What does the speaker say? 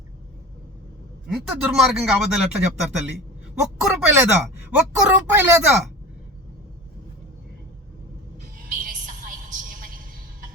ఇంత దుర్మార్గంగా అబద్ధాలు ఎట్లా చెప్తారు తల్లి? ఒక్క రూపాయి లేదా? ఒక్క రూపాయి లేదా? మీరే సహాయం చేయమని.